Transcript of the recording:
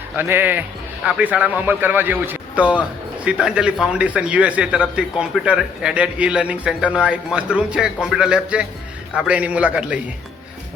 અને આપણી શાળામાં અમલ કરવા જેવું છે. તો સીતાંજલિ ફાઉન્ડેશન યુએસએ તરફથી computer aided e learning સેન્ટરનો આ એક મસ્ત રૂમ છે, કોમ્પ્યુટર લેબ છે. આપણે એની મુલાકાત લઈએ.